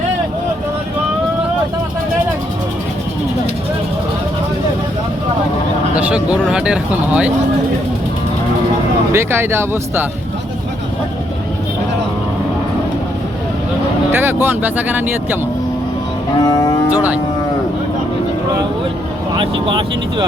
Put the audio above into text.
দর্শক, গরুর হাটে এরকম হয়, বেকায়দা অবস্থা। কাকা কোন বেচা কেনা নিয়ত কেমন জোড়ায়? ওই 80 নিতে।